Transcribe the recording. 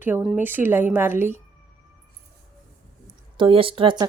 ठेवून मी शिलाई मारली. तो एक्स्ट्राचा.